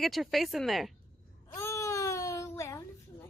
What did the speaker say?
Get your face in there. Oh, wait, I want to put my